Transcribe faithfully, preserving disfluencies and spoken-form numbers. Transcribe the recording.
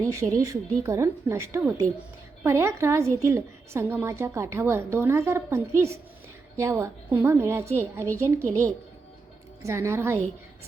शरीर शुद्धीकरण नष्ट होते. प्रयागराज येथील संगमाच्या काठावर दोन हजार पंचवीस या कुंभमेळ्याचे आयोजन केले जाणार आहे.